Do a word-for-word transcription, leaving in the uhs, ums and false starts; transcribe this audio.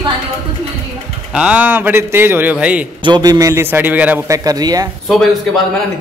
और कुछ मिल रही है। हाँ बड़ी तेज हो रही हो भाई। जो भी मेनली साड़ी वगैरह वो पैक कर रही है। सो भाई उसके बाद मैं ना।